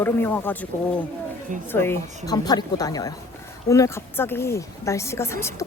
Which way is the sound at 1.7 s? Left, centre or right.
Centre.